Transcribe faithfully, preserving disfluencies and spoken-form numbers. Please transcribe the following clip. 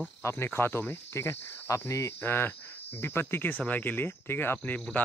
अपने खातों में, ठीक है, अपनी विपत्ति के समय के लिए, ठीक है, अपने बुढ़ा।